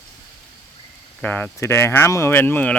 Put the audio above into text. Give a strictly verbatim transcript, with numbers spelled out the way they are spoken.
ก็สิได้หามือเว้นมือ